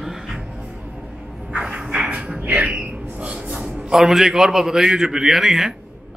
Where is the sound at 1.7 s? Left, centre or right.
Centre.